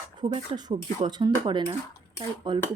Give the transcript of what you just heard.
খুব একটা সবজি পছন্দ করে না, তাই অল্প।